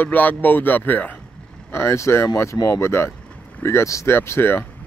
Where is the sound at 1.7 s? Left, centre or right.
Left.